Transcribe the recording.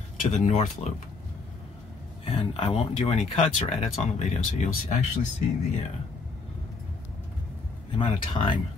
To the North Loop. And I won't do any cuts or edits on the video, so you'll actually see the amount of time.